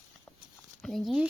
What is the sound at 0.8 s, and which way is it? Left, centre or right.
Speech, centre.